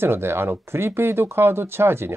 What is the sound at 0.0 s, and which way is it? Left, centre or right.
Speech, right.